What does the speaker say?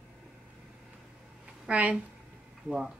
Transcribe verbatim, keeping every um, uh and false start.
Ryan. What?